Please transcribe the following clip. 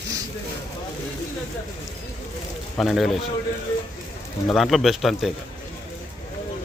12,000 వేసారు. ఉన్న దాంట్లో బెస్ట్ అంతే ఇక.